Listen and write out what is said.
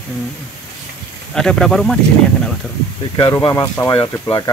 Ada berapa rumah di sini yang kena longsor? 3 rumah, Mas, sama yang di belakang.